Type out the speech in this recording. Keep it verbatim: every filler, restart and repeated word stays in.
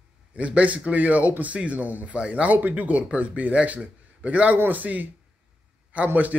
And it's basically an open season on the fight. And I hope it do go to purse bid, actually, because I want to see how much this.